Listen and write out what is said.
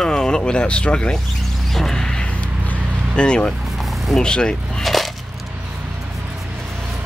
Oh, not without struggling. Anyway, we'll see.